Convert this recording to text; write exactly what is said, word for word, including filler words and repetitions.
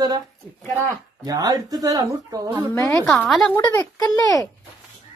ഞാൻ എടുത്തു തരാം അങ്ങോട്ട്. അമ്മേ, കാലങ്ങോട്ട് വെക്കല്ലേ.